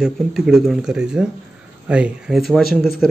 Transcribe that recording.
आपण तिकडे तोंड करायचं आहे. आणि याचं वाचन कसं करायचं?